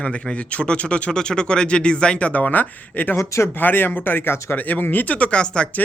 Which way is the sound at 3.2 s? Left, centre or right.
Left.